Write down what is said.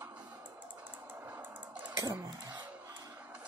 Come on.